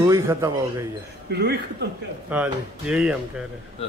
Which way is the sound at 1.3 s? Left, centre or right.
Right.